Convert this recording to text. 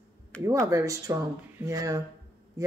You are very strong. Yeah.